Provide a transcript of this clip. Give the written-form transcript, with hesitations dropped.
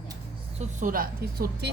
สุดๆอะที่สุดที่